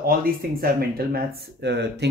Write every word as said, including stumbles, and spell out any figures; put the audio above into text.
All these things are mental maths uh, things.